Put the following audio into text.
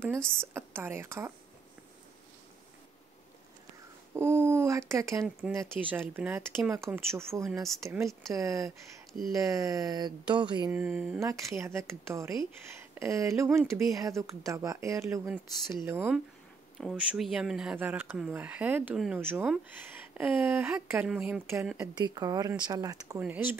بنفس الطريقة. وهكا كانت النتيجة البنات. كما راكم تشوفوا هنا استعملت ال doré nacré، هذاك ال doré لونت به هذوك الدوائر، لونت السلوم وشوية من هذا رقم 1 والنجوم. هكا المهم كان الديكور. ان شاء الله تكون عجب.